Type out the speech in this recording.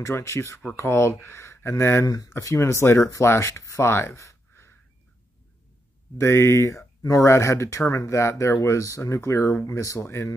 Joint Chiefs were called, and then a few minutes later it flashed 5. NORAD had determined that there was a nuclear missile in